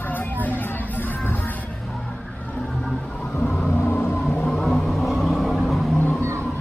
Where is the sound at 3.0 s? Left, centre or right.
Centre.